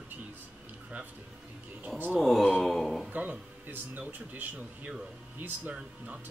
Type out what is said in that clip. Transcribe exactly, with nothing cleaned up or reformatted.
In crafting engaging stories. Oh. Gollum is no traditional hero. He's learned not to